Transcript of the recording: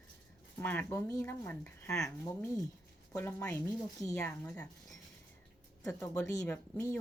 มาร์ทบ่มีนำ มันห้างบ่มี ผลไม้มีบ่กี่อย่างเนาะจ้ะ สตรอเบอรี่แบบมีอยู่